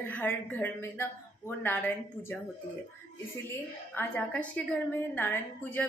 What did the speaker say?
हर घर में ना वो नारायण पूजा होती है, इसीलिए आज आकाश के घर में है नारायण पूजा।